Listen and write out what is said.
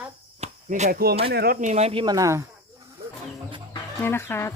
มีไขควงไหมในรถมีไหมพี่มนา นี่นะคะ